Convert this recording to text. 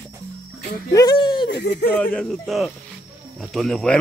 Se asustó, se asustó. ¿A dónde fueron?